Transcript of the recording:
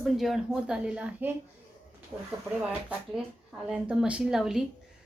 पण जेवण होत आलेलं आहे. तर कपडे वाळत टाकले, आल्यानंतर मशीन लावली.